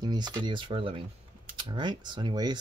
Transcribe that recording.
These videos for a living. Alright, so anyways.